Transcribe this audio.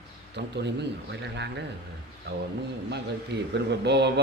สองตัวนี้มึงเอาไว้ล่างๆเด้อเอามึงมาไว้พี่เพิ่นว่าบ่